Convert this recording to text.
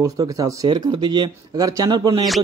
दोस्तों के साथ शेयर कर दीजिए। अगर चैनल पर नए हैं तो।